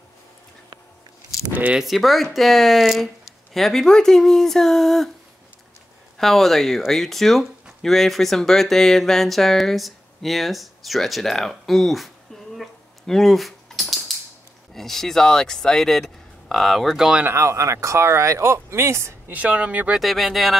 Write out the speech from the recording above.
It's your birthday! Happy birthday, Meeza! How old are you? Are you 2? You ready for some birthday adventures? Yes? Stretch it out. Oof. Oof. And she's all excited. We're going out on a car ride. Oh, Meese, you showing them your birthday bandana?